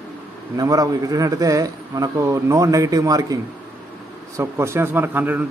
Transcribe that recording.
Number of ఇక్కడ చూసినట్టయితే మనకు no negative marking. So questions మనకు 100.